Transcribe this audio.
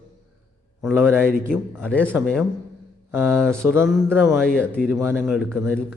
ഉള്ളവരായിരിക്കും. അതേസമയം സ്വതന്ത്രമായി തീരുമാനങ്ങൾ എടുക്കുന്നതിൽ.